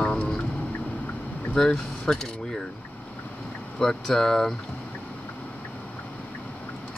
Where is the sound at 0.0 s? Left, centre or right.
Left.